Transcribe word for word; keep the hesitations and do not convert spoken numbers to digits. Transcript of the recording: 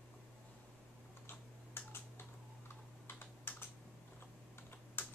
(no speech)